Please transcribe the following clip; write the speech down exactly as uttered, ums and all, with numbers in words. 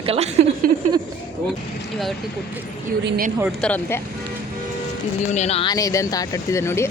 ಇವಾಗ ಟೀ ಕೊಟ್ಟು ಇವ್ರು ಇನ್ನೇನು ಹೊರಡ್ತಾರಂತೆ. ಇಲ್ಲಿ ಇವನೇನೋ ಆನೆ ಇದೆ ಅಂತ ಆಟ ಆಡ್ತಿದ್ದೆ ನೋಡಿ.